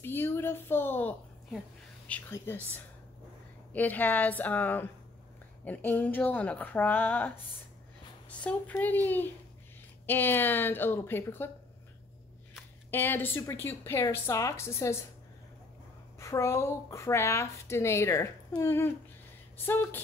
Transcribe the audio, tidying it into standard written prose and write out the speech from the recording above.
Beautiful. Here, I should click this. It has an angel and a cross. So pretty. And a little paper clip. And a super cute pair of socks. It says Procrastinator. So